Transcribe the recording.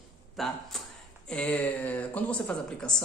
Tá? Quando você faz a aplicação,